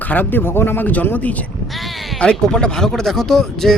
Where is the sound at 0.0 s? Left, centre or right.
Left.